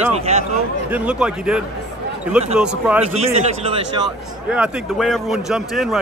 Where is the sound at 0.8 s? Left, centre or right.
Centre.